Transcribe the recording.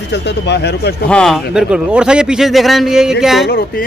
चलता है तो बाहर का स्टॉक। हाँ बिल्कुल। और सर ये पीछे देख रहे हैं ये क्या है?